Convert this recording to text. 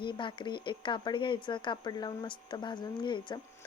ही भाकरी एक कापड घ्यायचं, कापड लावून मस्त भाजून घ्यायचं.